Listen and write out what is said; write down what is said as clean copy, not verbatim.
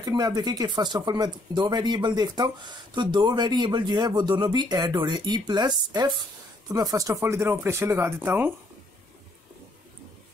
में आप देखें कि first of all मैं दो वेरिएबल देखता हूँ तो दो वेरिएबल जो है वो दोनों भी ऐड हो रहे हैं, E plus F। तो मैं first of all इधर ऑपरेशन लगा देता हूँ।